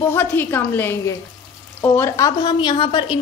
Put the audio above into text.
बहुत ही कम लेंगे। और अब हम यहाँ पर।